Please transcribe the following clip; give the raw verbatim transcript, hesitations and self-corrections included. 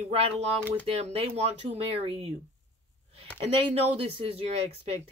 Right along with them. They want to marry you. And they know this is your expectation.